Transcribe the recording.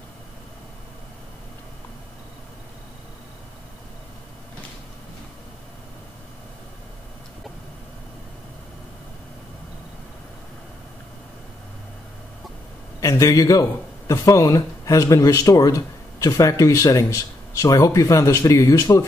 And there you go. The phone has been restored to factory settings. So I hope you found this video useful.